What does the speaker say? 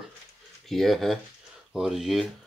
किया है और ये।